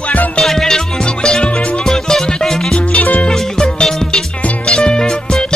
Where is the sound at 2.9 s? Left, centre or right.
Left.